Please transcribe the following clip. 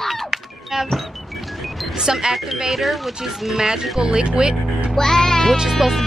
Have some activator, which is magical liquid, which is supposed to